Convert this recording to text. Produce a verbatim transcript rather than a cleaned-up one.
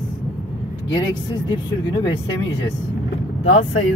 Gereksiz dip sürgünü beslemeyeceğiz. Dal sayı